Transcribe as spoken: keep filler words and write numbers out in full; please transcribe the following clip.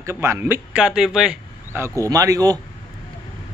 Cái bản mic ca tê vê của Marigo.